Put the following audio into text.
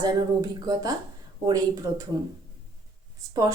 বাজানোর অভিজ্ঞতা ওর এই প্রথম।